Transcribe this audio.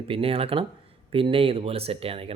പിന്നെ ഇളക്കണം, പിന്നെ ഇതുപോലെ സെറ്റ് ചെയ്യാൻ നിൽക്കണം.